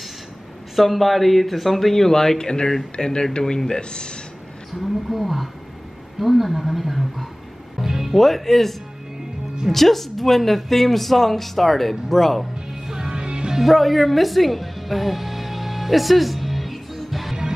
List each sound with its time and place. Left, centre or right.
0.7 s speech: centre; by 4.2 s left
5.1 s speech: centre
8.2 s speech: centre
12.8 s music: centre
13.6 s music: centre